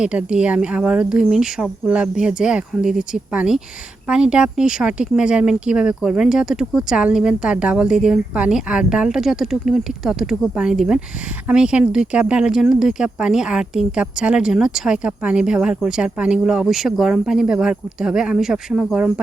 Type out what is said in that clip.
এটা দিয়ে আমি আবারও 2 মিনিট সবগুলা ভেজে এখন দিয়ে দিচ্ছি পানি। পানিটা আপনি সঠিক মেজারমেন্ট কীভাবে করবেন, যতটুকু চাল নেবেন তার ডাবল দিয়ে দেবেন পানি, আর ডালটা যতটুকু নেবেন ঠিক ততটুকু পানি দিবেন। আমি এখানে 2 কাপ ডালের জন্য 2 কাপ পানি আর 3 কাপ চালের জন্য 6 কাপ পানি ব্যবহার করছি। আর পানিগুলো অবশ্যই গরম পানি ব্যবহার করতে হবে। আমি সবসময় গরম